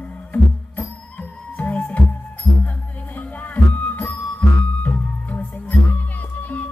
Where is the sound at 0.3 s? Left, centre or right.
Left.